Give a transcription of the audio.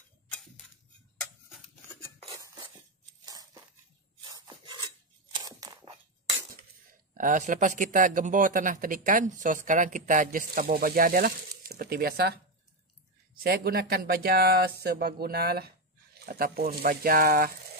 Selepas kita gembor tanah tadi kan, so sekarang kita just tabur baja dia lah seperti biasa. Saya gunakan baja serbaguna lah, ataupun baja.